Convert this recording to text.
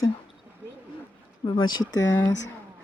Ви бачите.